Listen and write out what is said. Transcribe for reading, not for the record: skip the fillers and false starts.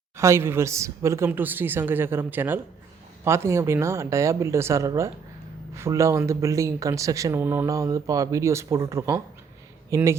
Hi viewers, welcome to Sri Sankachakram channel. பார்த்தீங்க அப்படின்னா டயா பில்டர்ஸாரோட ஃபுல்லாக வந்து பில்டிங் கன்ஸ்ட்ரக்ஷன் ஒன்று ஒன்றா வந்து வீடியோஸ் போட்டுட்ருக்கோம். இன்றைக்கி.